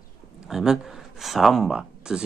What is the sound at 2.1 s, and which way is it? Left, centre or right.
Speech, centre.